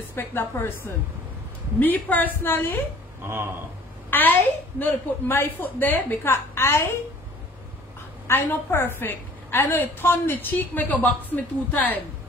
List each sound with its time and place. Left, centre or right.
0.1 s a woman's voice: left
4.1 s a woman's voice: left
8.3 s a woman's voice: left